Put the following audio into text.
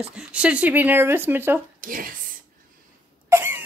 Should she be nervous, Mitchell? Yes.